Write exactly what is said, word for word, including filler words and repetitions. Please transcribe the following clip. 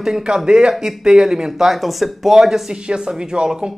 Tem cadeia e teia alimentar, então você pode assistir essa videoaula completa.